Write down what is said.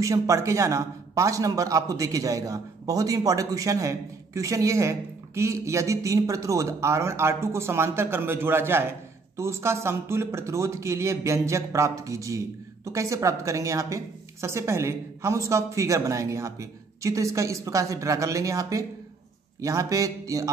Question पढ़ के जाना, 5 नंबर आपको देके जाएगा। बहुत ही इंपॉर्टेंट क्वेश्चन है। क्वेश्चन ये है कि यदि तीन प्रतिरोध R1 R2 को समांतर क्रम में जोड़ा जाए तो उसका समतुल्य प्रतिरोध के लिए व्यंजक प्राप्त कीजिए। तो कैसे प्राप्त करेंगे? यहाँ पे सबसे पहले हम उसका फिगर बनाएंगे। यहाँ पे चित्र इसका इस प्रकार से ड्रा कर लेंगे। यहाँ पे